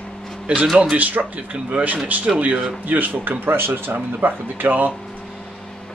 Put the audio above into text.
It's a non-destructive conversion. It's still your useful compressor to have in the back of the car.